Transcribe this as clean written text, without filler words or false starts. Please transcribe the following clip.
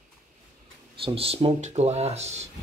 Some smoked glass.